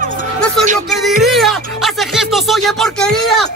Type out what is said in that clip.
Eso es lo que diría. Hace gestos, oye porquería.